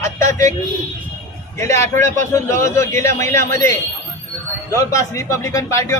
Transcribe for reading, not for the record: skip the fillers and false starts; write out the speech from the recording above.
आत्ताच एक गेल्या आठवड्यापासून जवळजवळ गेल्या महिन्यामध्ये जवळपास Republican party of.